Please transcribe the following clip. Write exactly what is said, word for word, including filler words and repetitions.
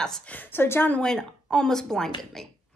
So John Wayne almost blinded me.